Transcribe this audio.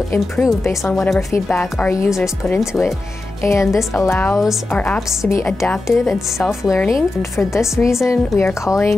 Improve based on whatever feedback our users put into it. And this allows our apps to be adaptive and self-learning. And for this reason, we are calling